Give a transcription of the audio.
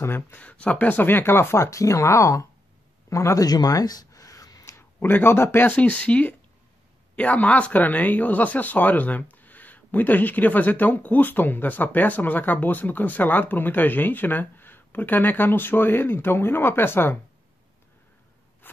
Né? Essa peça vem aquela faquinha lá, ó, mas nada demais. O legal da peça em si é a máscara, né? E os acessórios, né? Muita gente queria fazer até um custom dessa peça, mas acabou sendo cancelado por muita gente, né? Porque a NECA anunciou ele. Então ele é uma peça.